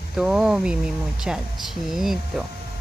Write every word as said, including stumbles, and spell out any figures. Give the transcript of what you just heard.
Toby, mi muchachito.